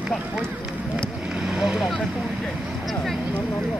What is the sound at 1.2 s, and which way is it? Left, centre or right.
Speech, centre.